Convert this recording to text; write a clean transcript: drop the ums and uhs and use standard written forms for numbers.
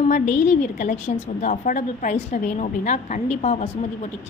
நம்ம daily wear collections வந்து affordable ப்ரைஸில் வேணும் அப்படின்னா கண்டிப்பாக வசுமதி பொட்டிக்.